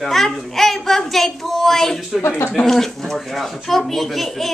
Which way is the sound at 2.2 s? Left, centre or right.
Left.